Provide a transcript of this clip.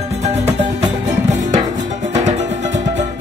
(no speech)